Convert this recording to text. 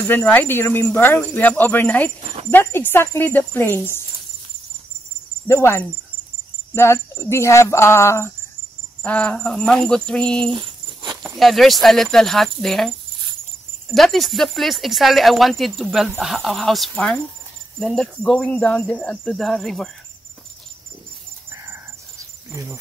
Children, right? Do you remember? We have overnight. That's exactly the place. The one that they have a mango tree. Yeah, there's a little hut there. That is the place exactly I wanted to build a house farm. Then that's going down there to the river. Beautiful.